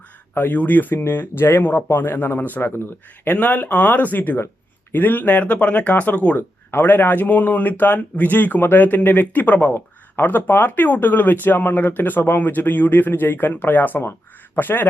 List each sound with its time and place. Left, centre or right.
0.3 s speech: left